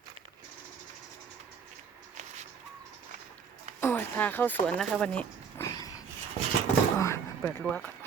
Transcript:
โอ้ยพาเข้าสวนนะคะวันนี้ โอ้ยเปิดรั้วก่อน